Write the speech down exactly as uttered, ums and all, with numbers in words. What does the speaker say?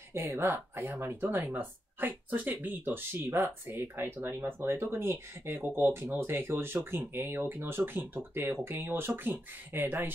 A は誤りとなります。はい。そして B と C は正解となりますので、特に、えー、ここ、機能性表示食品、栄養機能食品、特定保健用食品、えー、第